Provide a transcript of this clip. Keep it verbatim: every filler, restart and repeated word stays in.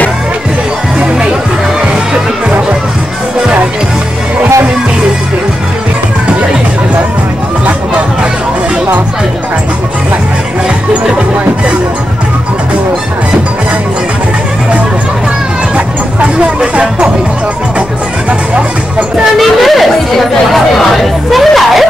To the meeting, took me for another, you know, whole new meaning to things. Black and white, and then the last bit of paint, which black, and moving away from the, the royal paint, laying on the paper. Somewhere in our cottage started off. Danny, look! Say hello.